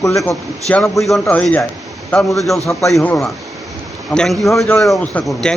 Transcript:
করলে কত 96 ঘন্টা হয়ে যায়, তার মধ্যে জল সাপ্লাই হলো না। আমরা কীভাবে জলের ব্যবস্থা করব?